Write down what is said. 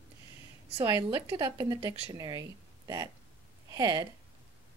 So I looked it up in the dictionary that head.